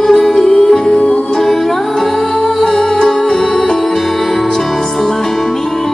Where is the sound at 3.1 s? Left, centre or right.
Centre.